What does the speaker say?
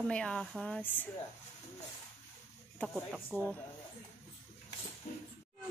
May ahas. Takot ako.